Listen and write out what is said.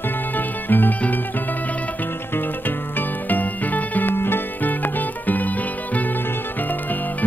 (no speech)